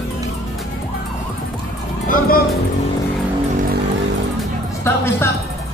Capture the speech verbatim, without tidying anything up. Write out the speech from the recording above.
Stop, stop.